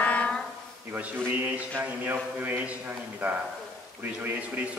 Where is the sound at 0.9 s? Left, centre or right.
Centre.